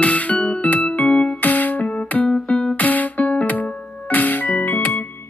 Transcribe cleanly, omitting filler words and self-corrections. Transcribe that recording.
(no speech)